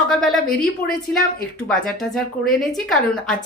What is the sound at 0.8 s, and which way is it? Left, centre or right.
Speech, left.